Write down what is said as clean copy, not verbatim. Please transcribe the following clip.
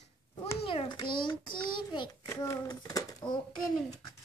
When your binky that goes open and